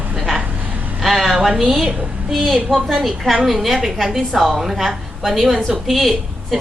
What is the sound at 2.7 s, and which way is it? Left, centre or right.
Speech, centre.